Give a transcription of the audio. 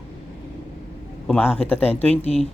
Kung makakita tayo ng 20,